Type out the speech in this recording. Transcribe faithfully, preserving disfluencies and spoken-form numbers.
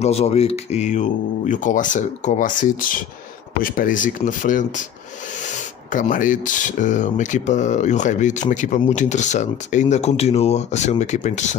Brozovic e o, e o Kovacic, depois Perisic na frente, Kramaric, uma equipa, e o Rebic, uma equipa muito interessante. Ainda continua a ser uma equipa interessante.